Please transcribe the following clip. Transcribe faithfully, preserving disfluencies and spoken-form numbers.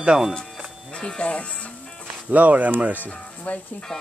Don't it? Too fast. Lord have mercy. Way too fast.